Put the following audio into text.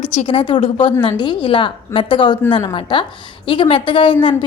Chicken అయితే ఉడికిపోతుందండి, ఇలా మెత్తగా అవుతుందన్నమాట. ఇక మెత్తగా అయింది.